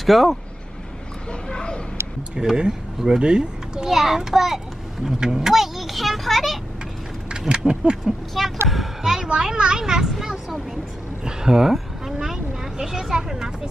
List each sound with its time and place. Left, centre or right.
0.0 s a child's voice: centre
1.5 s a sound: left
2.3 s a child's voice: centre
3.9 s a child's voice: centre
7.2 s a sound: right
8.0 s a child's voice: centre
9.0 s a child's voice: centre